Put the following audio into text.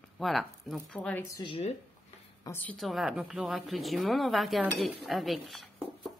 Voilà, donc pour avec ce jeu. Ensuite, on va, donc l'oracle du monde, on va regarder avec.